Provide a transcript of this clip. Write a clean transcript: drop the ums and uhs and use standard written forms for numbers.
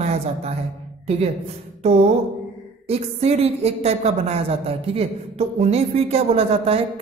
जाता है, ठीक है। तो एक शेड एक टाइप का बनाया जाता है, ठीक है। तो उन्हें फिर क्या बोला जाता है?